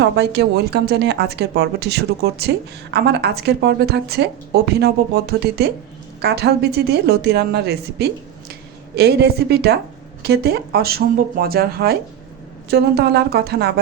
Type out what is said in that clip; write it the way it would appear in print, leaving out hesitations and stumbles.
সবাইকে welcome জানিয়ে আজকের পর্বটি শুরু করছি। আমার আজকের পর্বে থাকছে অভিনব পদ্ধতিতে কাঁঠাল বিচি দিয়ে লতি রান্নার রেসিপি। এই রেসিপিটা খেতে অসম্ভব মজার হয়। চলুন তাহলে আর কথা না।